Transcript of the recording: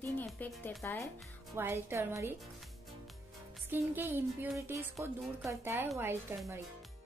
Effect देता है wild turmeric. Skin के इम्प्योरिटीज को दूर करता है वाइल्ड टर्मरिक।